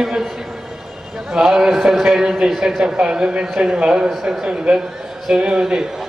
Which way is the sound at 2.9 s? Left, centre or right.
Right.